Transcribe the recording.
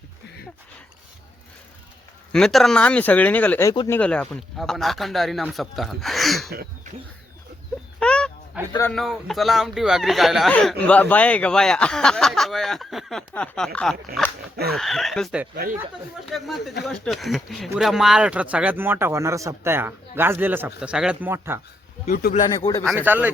मित्रांनो, आम्ही सगळे निघालो. ए, कुठं निघालोय आपण? आपण अखंड हरिनाम सप्ताह. मित्रांनो, चला आमटी भाकरी खायला. बाया आहे का बाया? बाया. नुसतं. पुऱ्या महाराष्ट्रात सगळ्यात मोठा होणारा सप्ताह हा. गाजलेला सप्ताह सगळ्यात मोठा. युट्यूबला नाही कुठे बी search. आम्ही चाललोय.